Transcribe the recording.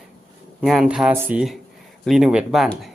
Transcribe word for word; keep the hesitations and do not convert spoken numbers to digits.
งานทาสีรีโนเวทบ้าน